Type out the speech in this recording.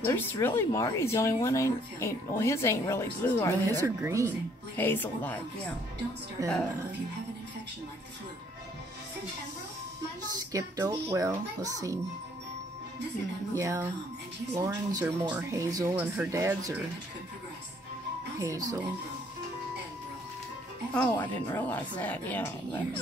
There's really, Marty's the only one ain't, well, his ain't really blue, are they? His are green. Hazel-like, yeah. Don't start if you have an infection like the flu. Skipped oat, well, let's see. Yeah, Lauren's are more hazel and her dad's are hazel. Oh, I didn't realize that, yeah.